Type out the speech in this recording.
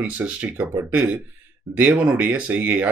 சிருஷ்டிக்கப்பட்டு தேவனுடைய செய்கையாய்.